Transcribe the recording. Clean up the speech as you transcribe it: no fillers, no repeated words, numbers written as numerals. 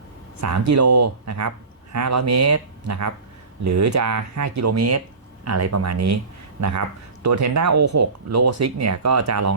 3 กิโลนะครับ 500 เมตรนะครับ หรือจะ 5 กิโลเมตร อะไรประมาณนี้นะครับ ตัว Tenda O6 Row 6เนี่ยก็จะรอง